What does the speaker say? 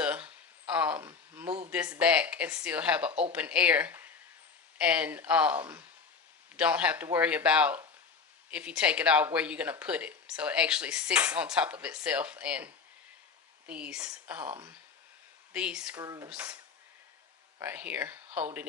To move this back and still have an open air, and don't have to worry about if you take it off where you're going to put it. So it actually sits on top of itself, and these screws right here hold it.